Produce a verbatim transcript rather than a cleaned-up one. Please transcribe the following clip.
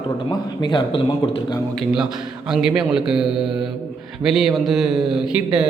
காற்றோட்டமாக மிக அற்புதமாக கொடுத்துருக்காங்க, ஓகேங்களா? அங்கேயுமே உங்களுக்கு வெளியே வந்து ஹீட்டை.